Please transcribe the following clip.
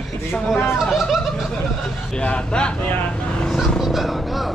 Yata. Yata. Sakto talaga.